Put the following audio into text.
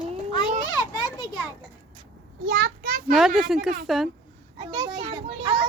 Anne, ben de geldim. Yapka. Neredesin kız sen? Ama.